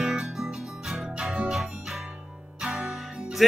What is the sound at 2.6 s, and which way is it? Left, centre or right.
Music, centre.